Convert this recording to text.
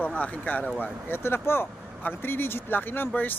Ang aking kaarawan. Ito na po ang 3-digit lucky numbers.